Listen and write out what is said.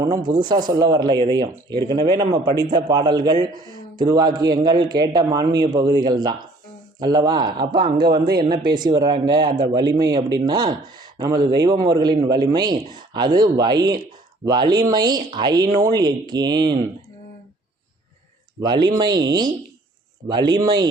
ஒன்றும் புதுசாக சொல்ல வரல எதையும். ஏற்கனவே நம்ம படித்த பாடல்கள், திருவாக்கியங்கள், கேட்ட மான்மிய பகுதிகள் தான் அல்லவா? அப்போ அங்கே வந்து என்ன பேசி வர்றாங்க? அந்த வலிமை அப்படின்னா நமது தெய்வம் அவர்களின் வலிமை, அது வலிமை ஐநூல் எக்கேன். வலிமை வலிமை.